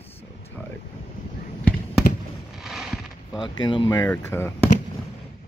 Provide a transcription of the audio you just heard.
So tight. Fucking America.